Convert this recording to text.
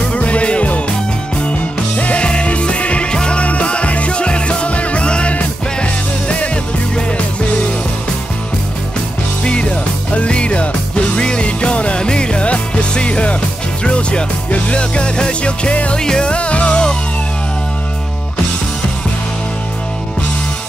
For real. And you see me coming, but I surely saw me running faster than the U.S. mail. Speeder, a leader, you're really gonna need her. You see her, she thrills you. You look at her, she'll kill you.